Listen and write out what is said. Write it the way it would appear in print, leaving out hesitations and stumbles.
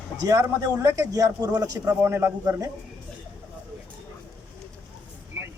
GR मध्ये उल्लेख आहे, GR पूर्वलक्षी प्रभावाने लागू करणे.